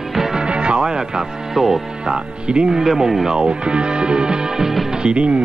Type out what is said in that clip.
爽やか透き通ったキリンレモンがお送りするキリン。